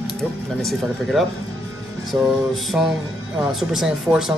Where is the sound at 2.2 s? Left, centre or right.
Centre.